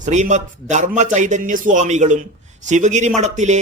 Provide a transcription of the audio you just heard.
ശ്രീമദ് ധർമ്മ ചൈതന്യ സ്വാമികളും ശിവഗിരി മഠത്തിലെ